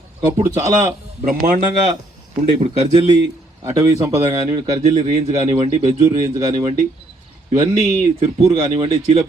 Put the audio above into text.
ఒకప్పుడు చాలా బ్రహ్మాండంగా ఉండే. ఇప్పుడు కర్జల్లి అటవీ సంపద కానివ్వండి, కర్జల్లి రేంజ్ కానివ్వండి, బెజ్జూరు రేంజ్ కానివ్వండి, ఇవన్నీ తిరుపూరు కానివ్వండి,